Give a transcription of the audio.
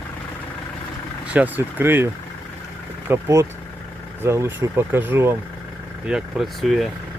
Зараз відкрию капот, заглушу, покажу вам, як працює.